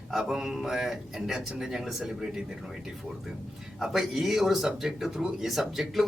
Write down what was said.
അപ്പം എന്റെ അച്ഛന്റെ ഞങ്ങൾ സെലിബ്രേറ്റ് ചെയ്തിരുന്നു 84th. അപ്പം ഈ ഒരു സബ്ജക്ട് ത്രൂ ഈ സബ്ജക്റ്റിൽ.